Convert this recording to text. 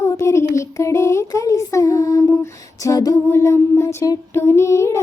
పెరిగి ఇక్కడే కలిసాము. చదువులమ్మ చెట్టు నీడ.